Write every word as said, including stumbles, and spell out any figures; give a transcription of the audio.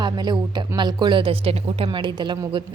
ಆಮೇಲೆ ಊಟ ಮಲ್ಕೊಳ್ಳೋದಷ್ಟೇ, ಊಟ ಮಾಡಿದ್ದೆಲ್ಲ ಮುಗಿದ್ಮೇಲೆ.